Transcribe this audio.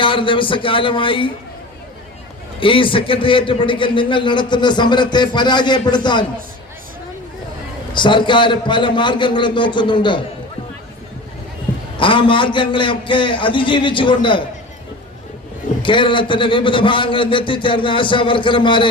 6 ദിവസക്കാലമായി ഈ സെക്രട്ടേറിയറ്റ് പടിക്കൽ നിങ്ങൾ നടത്തുന്ന സമരത്തെ പരാജയപ്പെടുത്താൻ സർക്കാർ പല മാർഗങ്ങളും നോക്കുന്നുണ്ട്. ആ മാർഗങ്ങളെയൊക്കെ അതിജീവിച്ചുകൊണ്ട് കേരളത്തിന്റെ വിവിധ ഭാഗങ്ങളിൽ എത്തിച്ചേർന്ന ആശാ വർക്കർമാരെ.